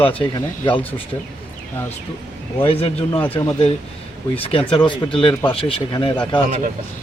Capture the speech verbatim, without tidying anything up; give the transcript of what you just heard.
আছে এখানে girls hostel, আর বয়েজের জন্য আছে আমাদের ওই ক্যান্সার হসপিটালের পাশে, সেখানে রাখা আছে।